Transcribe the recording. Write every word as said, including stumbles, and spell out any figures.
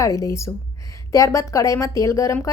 દઈશું. ત્યારબાદ કડાઈમાં તેલ ગરમ.